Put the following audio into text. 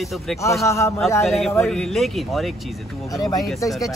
तो ब्रेकफास्ट हाँ, मजा आ जाएगा भाई। लेकिन और एक चीज है, तू अरे भाई तो इसके।